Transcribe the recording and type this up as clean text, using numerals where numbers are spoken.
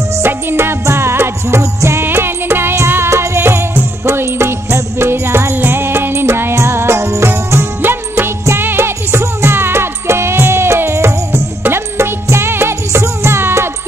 सजना बाझू चैन न आवे, कोई भी खबरां लैन न आवे। लम्मी कैद सुना के, लम्मी कैद सुना।